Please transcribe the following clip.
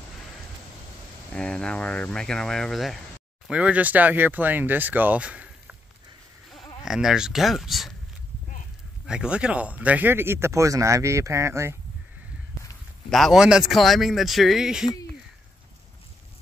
And now we're making our way over there. We were just out here playing disc golf, and there's goats. Like, look at all. They're here to eat the poison ivy, apparently. That one that's climbing the tree.